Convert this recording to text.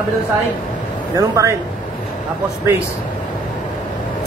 Kabilang side, ganun pa rin. Tapos base.